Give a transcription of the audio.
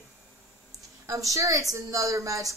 I'm sure it's another magical.